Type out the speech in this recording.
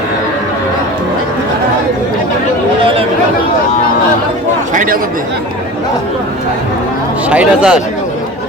60,000 দে। 60,000।